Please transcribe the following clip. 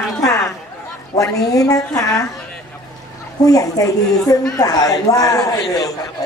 ค่ะ วันนี้นะคะ ผู้ใหญ่ใจดีซึ่งกล่าวกันว่า ให้เร็วครับ.